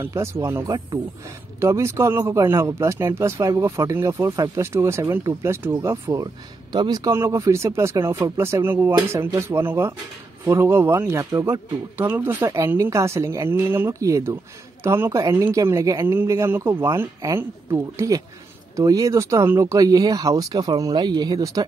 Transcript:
1 plus 1 होगा 2। तो अभी इसको हम लोग को करना होगा प्लस 9 प्लस 5 होगा 14 का 4, 5 प्लस 2 होगा 7, 2 प्लस 2 होगा 4। तो अब इसको हम लोग को फिर से प्लस करना होगा, 4 प्लस 7 होगा 1, 7 प्लस 1 होगा 4 होगा 1, यहाँ पे होगा 2। तो हम लोग दोस्तों एंडिंग कहाँ से लेंगे, एंडिंग लेंगे हम लोग ये 2। तो हम लोग का एंडिंग क्या मिलेगा, एंडिंग मिलेगा हम लोग को 1 एंड 2, ठीक है। तो ये दोस्तों हम लोग का ये है हाउस का फॉर्मूला, ये है दोस्तों।